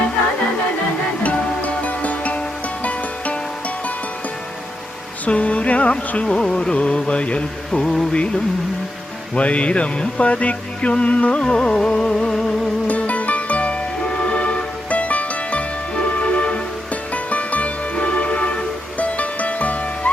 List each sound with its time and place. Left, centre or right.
1.2 s music: left
5.2 s music: left
9.3 s music: left
12.9 s music: left